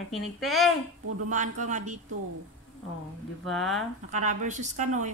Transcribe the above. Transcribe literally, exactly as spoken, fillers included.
Kinig te. Po, dumaan ka nga dito. Oh, di ba? Naka-rubber shoes ka no.